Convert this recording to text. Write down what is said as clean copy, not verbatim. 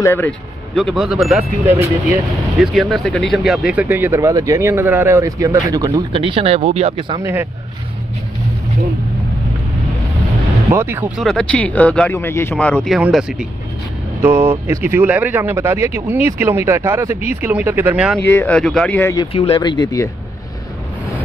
Average जो कि बहुत ज़बरदस्त फ्यूल एवरेज देती है। इसके अंदर से कंडीशन भी आप देख सकते हैं, ये दरवाज़ा जेन्युइन नज़र आ रहा है और इसके अंदर से जो कंडीशन है वो भी आपके सामने है। बहुत ही खूबसूरत अच्छी गाड़ियों में ये शुमार होती है होंडा सिटी। तो इसकी फ्यूल एवरेज हमने बता दिया कि 19 किलोमीटर, 18 से 20 किलोमीटर के दरमियान ये जो गाड़ी है ये फ्यूल एवरेज देती है।